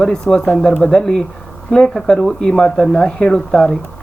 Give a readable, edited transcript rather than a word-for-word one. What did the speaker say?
ವಿವರಿಸುವ ಸಂದರ್ಭದಲ್ಲಿ ಲೇಖಕರು ಈ ಮಾತನ್ನು ಹೇಳುತ್ತಾರೆ.